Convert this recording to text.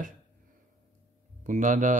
Bunlar da.